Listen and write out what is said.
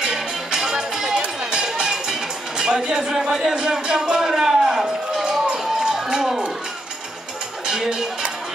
Поддерживаем, поддерживаем Хабаров!